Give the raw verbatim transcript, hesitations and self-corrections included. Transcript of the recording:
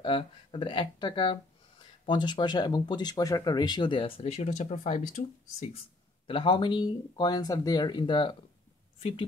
তাদের এক টাকা পঞ্চাশ পয়সা এবং পঁচিশ পয়সার একটা রেশিও দেওয়া আছে। রেশিওটা হচ্ছে আপনার five is to six. তাহলে how many coins are there in the fifty?